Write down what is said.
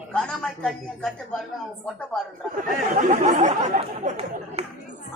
கடமை கண்ணியம் கட்டுப்பாடு, அவன் பொட்டை பாடுன்றான்.